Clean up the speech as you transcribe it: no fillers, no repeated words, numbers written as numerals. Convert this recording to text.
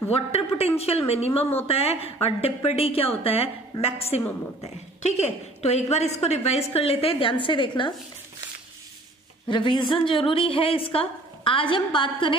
Water potential minimum होता है और डिप्पडी क्या होता है, मैक्सिमम होता है। ठीक है, तो एक बार इसको रिवाइज कर लेते हैं, ध्यान से देखना, रिवीजन जरूरी है इसका। आज हम बात करें।